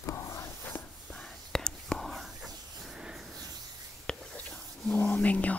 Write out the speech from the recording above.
Forth, back and forth. Just warming your